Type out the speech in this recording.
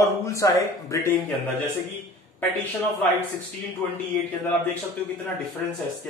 Rules आए Britain के अंदर, जैसे कि petition of right 1628 के अंदर आप देख सकते हो कितना डिफरेंस है इसके।